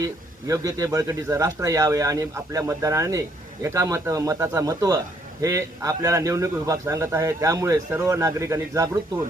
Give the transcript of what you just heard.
योग्य ते बळकटीचं राष्ट्र यावे आणि आपल्या मतदानाने एका मताचा महत्त्व हे आपल्याला निवडणूक विभाग सांगत आहे. त्यामुळे सर्व नागरिकांनी जागृत होऊन.